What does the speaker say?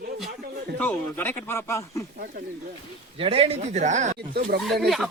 ಜಡೆ ಎಣಿತಿದ್ದೀರಾ? ಇತ್ತು ಬ್ರಹ್ಮದಂಡ.